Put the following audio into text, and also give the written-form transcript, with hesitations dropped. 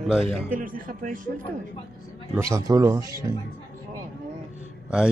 Playa. ¿La gente los deja por ahí sueltos? Los anzuelos, sí. Joder. Ahí.